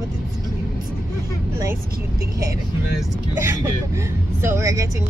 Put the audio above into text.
But it's cute. Nice, cute big head. Nice, cute big head. So we're getting